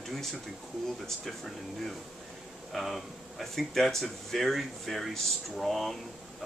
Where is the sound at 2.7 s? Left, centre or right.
Centre.